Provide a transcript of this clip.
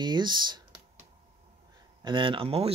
And then I'm always